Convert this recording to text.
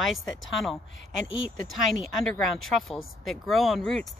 Mice that tunnel and eat the tiny underground truffles that grow on roots.